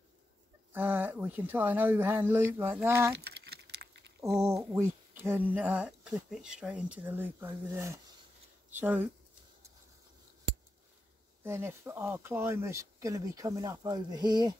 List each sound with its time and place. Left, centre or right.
0.7 s speech: centre
3.2 s a sound: right
4.2 s speech: centre
11.4 s speech: centre